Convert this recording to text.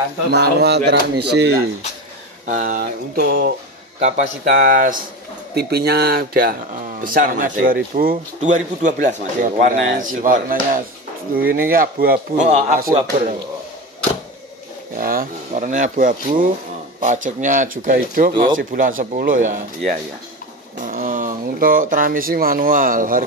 Manual transmisi. Untuk kapasitas TV-nya udah besar, Mas. 2000 2012, Mas. Warnanya silver. Warnanya ini abu-abu. Oh, abu-abu. Ya, warnanya abu-abu. Pajaknya juga hidup, masih bulan 10 ya. Iya. Untuk transmisi manual.